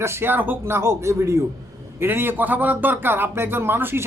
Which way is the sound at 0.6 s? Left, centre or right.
Right.